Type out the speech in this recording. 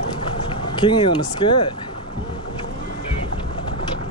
Kingy on a skirt.